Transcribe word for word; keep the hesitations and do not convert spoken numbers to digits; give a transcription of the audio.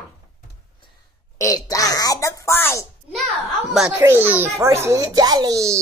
It's time to fight. No, I want McCree versus Jelly.